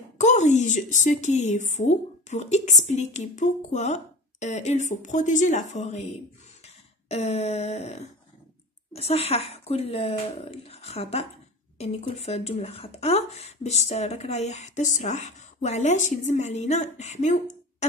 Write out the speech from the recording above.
Corrige ce qui est faux pour expliquer pourquoi il faut protéger la forêt. صحح كل خطأ، يعني كل جملة خاطئة باش راك رايح تشرح وعلاش يلزم علينا نحميو.